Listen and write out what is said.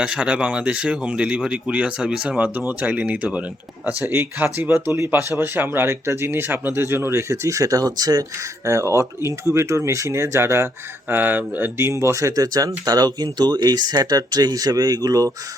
সারা বাংলাদেশে home delivery courier সার্ভিসের মাধ্যমেও চাইলে নিতে পারেন। আচ্ছা, এই খাঁচি বা তলির পাশাপাশি আমরা আরেকটা জিনিস আপনাদের জন্য রেখেছি, সেটা হচ্ছে ইনকিউবেটর মেশিনে যারা ডিম বসাইতে চান তারাও কিন্তু এই স্যাটার ট্রে হিসেবে এগুলো